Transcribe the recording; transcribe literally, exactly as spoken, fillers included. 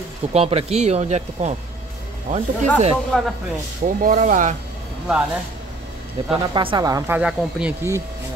Tu compra aqui? Onde é que tu compra? Onde tu quiser. Lá na frente. Vambora lá. Vamos lá, né? Depois nós passa lá. Vamos fazer a comprinha aqui.